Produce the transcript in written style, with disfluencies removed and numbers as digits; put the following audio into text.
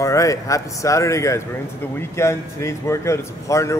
All right, happy Saturday, guys. We're into the weekend. Today's workout is a partner